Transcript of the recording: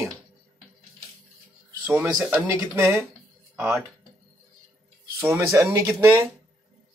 100 में से अन्य कितने हैं? 8। 100 में से अन्य कितने हैं?